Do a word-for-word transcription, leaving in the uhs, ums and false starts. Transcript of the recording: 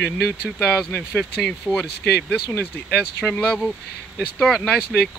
Your new two thousand fifteen Ford Escape. This one is the S trim level. They start nicely